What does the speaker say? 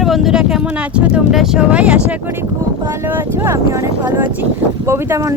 বন্ধুরা, কেমন আছো তোমরা সবাই? আশা করি খুব ভালো আছো। আমি অনেক ভালো আছি। ববিতা।